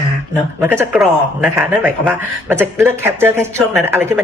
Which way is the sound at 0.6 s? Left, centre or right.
Centre.